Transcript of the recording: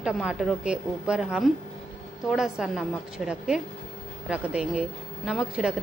टमाटरों के ऊपर हम थोड़ा सा नमक छिड़क के रख देंगे। नमक छिड़कने।